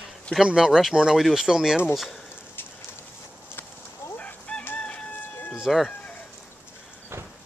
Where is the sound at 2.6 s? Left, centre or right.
Left.